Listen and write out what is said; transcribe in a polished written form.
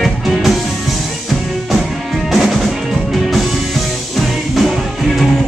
Leave what you